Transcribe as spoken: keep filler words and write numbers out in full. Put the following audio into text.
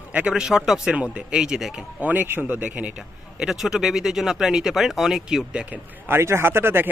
একেবারে শর্ট টপসের মধ্যে। এই যে দেখেন, অনেক সুন্দর দেখেন এটা। এটা ছোট বেবিদের জন্য আপনারা নিতে পারেন, অনেক কিউট দেখেন। আর এটার হাতাটা দেখেন।